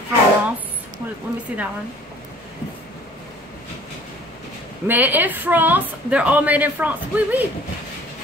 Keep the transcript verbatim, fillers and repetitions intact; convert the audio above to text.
France. What, let me see that one. Made in France. They're all made in France. Oui, oui.